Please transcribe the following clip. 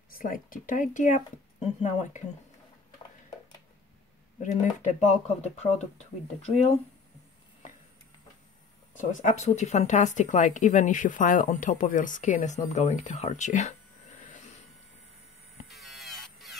Slightly tidy up, and now I can remove the bulk of the product with the drill. So it's absolutely fantastic, like even if you file on top of your skin, it's not going to hurt you.